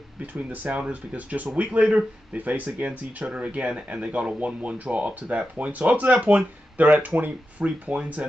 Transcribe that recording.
between the Sounders, because just a week later, they face against each other again, and they got a 1-1 draw up to that point. So up to that point, they're at 23 points, and